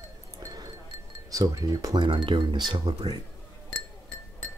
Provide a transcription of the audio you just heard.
So what do you plan on doing to celebrate?